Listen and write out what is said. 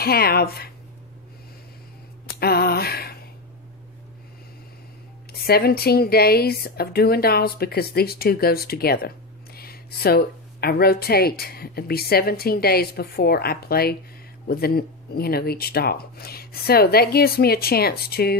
Have 17 days of Doindolls because these two goes together. So I rotate. It'd be 17 days before I play with the, you know, each doll. So that gives me a chance to